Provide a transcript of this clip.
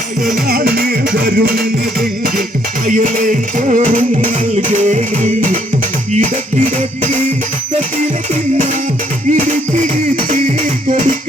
അയലാണ് വരുന്നതെങ്കിൽ അയലെ ചോറും നൽകേണം. ഇടക്കിടക്ക് വെറ്റില തിന്നാ ഇടിച്ചിടിച്ച് കൊടുക്ക.